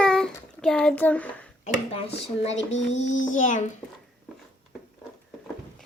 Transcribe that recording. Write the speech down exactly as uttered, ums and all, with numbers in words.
Geldim. Ay ben şunları bir yiyeyim.